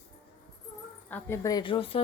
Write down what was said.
आपले bread roast.